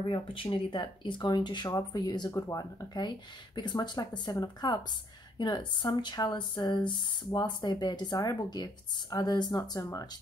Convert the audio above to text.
Every opportunity that is going to show up for you is a good one, okay? Because much like the Seven of Cups, you know, some chalices, whilst they bear desirable gifts, others not so much.